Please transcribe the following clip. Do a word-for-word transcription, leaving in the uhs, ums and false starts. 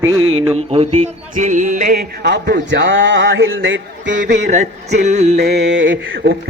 ദീനും ഉദിച്ചില്ലേ, അബുജാഹിൽ നെറ്റി വിറച്ചില്ലേ. ഉപ്പ.